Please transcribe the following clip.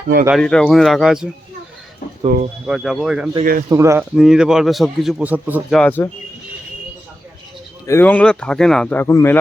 গাড়িটা ওখানে রাখা আছে। তো এবার যাবো, এখান থেকে তোমরা নিয়ে নিতে পারবে সব কিছু, প্রসাদ প্রসাদ যা আছে। এই দোকানগুলো থাকে না তো এখন মেলা।